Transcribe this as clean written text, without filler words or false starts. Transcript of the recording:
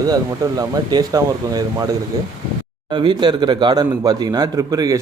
அது மட்டும் இல்லாமல் டேஸ்ட்டாகவும் இருக்குங்க இது மாடுகளுக்கு. வீட்டில் இருக்கிற கார்டனுக்கு பார்த்தீங்கன்னா ட்ரிப்.